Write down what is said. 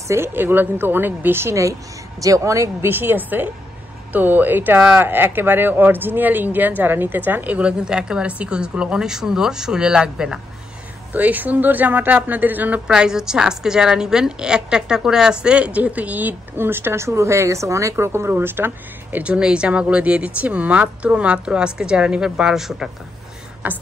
এগুলো কিন্তু অনেক বেশি নেই, যে অনেক বেশি আছে। তো এটা একেবারে অরিজিনাল ইন্ডিয়ান, যারা নিতে চান এগুলো কিন্তু একেবারে সিকোয়েন্সগুলো অনেক সুন্দর, শরীরে লাগবে না। তো এই সুন্দর জামাটা আপনাদের জন্য প্রাইস হচ্ছে আজকে যারা নেবেন একটা একটা করে আছে, যেহেতু ঈদ অনুষ্ঠান শুরু হয়ে গেছে, অনেক রকমের অনুষ্ঠান, এর জন্য এই জামাগুলো দিয়ে দিচ্ছি মাত্র মাত্র আজকে যারা নেবেন 1200 টাকা।